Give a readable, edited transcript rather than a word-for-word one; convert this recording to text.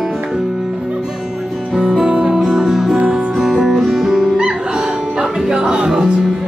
Oh my God.